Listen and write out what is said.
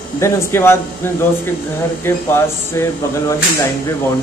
Then उसके बाद अपने दोस्त के घर के पास से बगल वाली लाइन पे बाउंड्री।